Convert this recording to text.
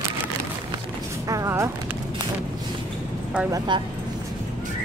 Sorry about that.